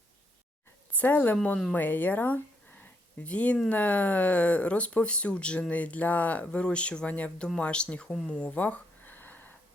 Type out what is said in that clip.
Це лимон Мейєра. Він розповсюджений для вирощування в домашніх умовах.